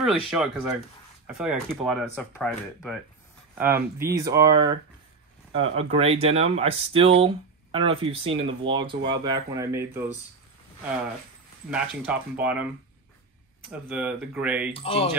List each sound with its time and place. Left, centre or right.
0.0 s speech: centre
12.1 s speech: centre
13.7 s speech: centre
14.7 s speech: centre